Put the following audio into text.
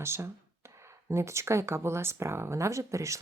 Наша ниточка, яка була справа, вона вже перейшла.